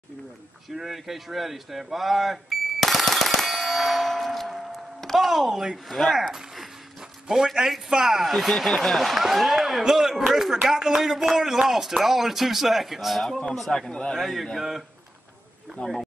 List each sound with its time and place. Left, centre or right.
0.7 s a sound: centre
5.9 s speech: centre
7.2 s speech: centre
8.3 s speech: centre
9.1 s speech: centre
13.5 s speech: centre
14.1 s speech: centre
15.8 s speech: left